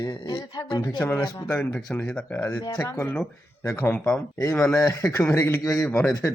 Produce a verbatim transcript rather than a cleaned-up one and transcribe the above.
Infection মানে sputum infection হৈছে, তাকে আজি চেক কৰিলোঁ, এতিয়া গম পাম। এই মানে কুমেৰে গেলি কিবা কিবি বনাই থৈ।